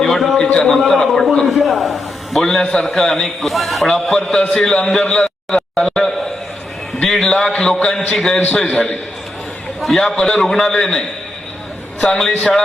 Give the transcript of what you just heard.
निवडणुकीच्या नंतर आपण करू. बोलण्यासारखं अनेक, पण अप्पर तहसील अनगरला झालं, 1.5 लाख लोकांची गैरसोय झाली. या पद रुग्णालय नाही, चांगली शाळा.